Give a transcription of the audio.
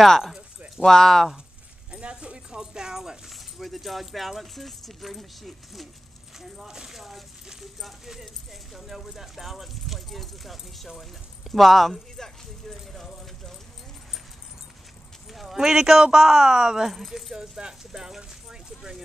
Yeah. He'll switch. Wow. And that's what we call balance, where the dog balances to bring the sheep to me. And lots of dogs, if they've got good instinct, they'll know where that balance point is without me showing them. Wow. So he's actually doing it all on his own here. Way to go, Bob. He just goes back to balance point to bring